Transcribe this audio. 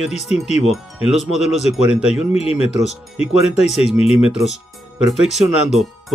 Distintivo en los modelos de 41 milímetros y 46 milímetros, perfeccionando.